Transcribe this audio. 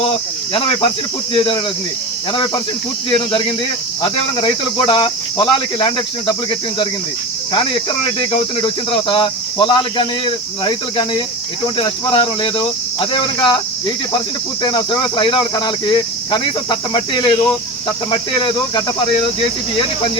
80% పూర్తి చేయడం జరిగింది. 80% పూర్తి చేయడం జరిగింది. అదేవిధంగా రైతులకు కూడా పొలాలకి ల్యాండ్ ఎక్విజిషన్ డబ్బులు కట్టడం జరిగింది. కానీ విక్రమ్రెడ్డి, గౌతమ్ రెడ్డి వచ్చిన తర్వాత పొలాలకు కానీ రైతులకు కానీ ఎటువంటి నష్టపరిహారం లేదు. అదేవిధంగా 80% పూర్తయిన సోమేశ్వర ఐదావళ కణాలకి కనీసం తట్ట మట్టి లేదు, గడ్డపార లేదు, జేసీబీ ఏది పని.